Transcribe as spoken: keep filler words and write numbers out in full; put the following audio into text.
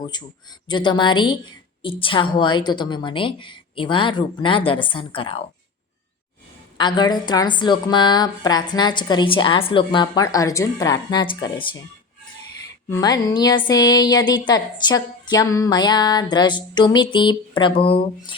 છું. જો તમારી ઈચ્છા હોય તો તમે મને એવા રૂપના દર્શન કરાવો. આગળ ત્રણ શ્લોકમાં પ્રાર્થના જ કરી છે, આ શ્લોકમાં પણ અર્જુન પ્રાર્થના જ કરે છે. મન્યસે યદિ તચ્છક્યં મયા દ્રષ્ટુમિતિ પ્રભો.